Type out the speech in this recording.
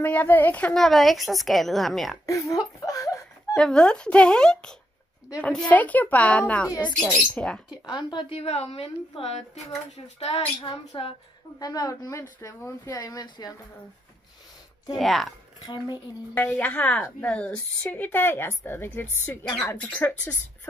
Men jeg ved ikke, han har været ekstra skaldet ham her. Hvorfor? Jeg ved det ikke. Han Det er fordi, fik jo bare navnet Skalpe. De andre, de var jo mindre, de var jo større end ham, så han var jo den mindste uden fjer, imens de andre havde. Ja. Grimme en. Jeg har været syg i dag. Jeg er stadigvæk lidt syg. Jeg har en.